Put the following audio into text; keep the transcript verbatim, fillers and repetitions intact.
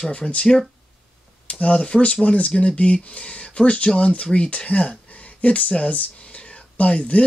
Reference here. Uh, the first one is gonna be First John three ten. It says, "By this